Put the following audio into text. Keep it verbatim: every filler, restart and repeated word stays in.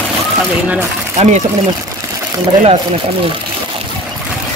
Okay, you know that. I mean something must. Remember the last one I mean.